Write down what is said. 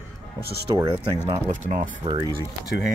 What's the story? That thing's not lifting off very easy. Two hands.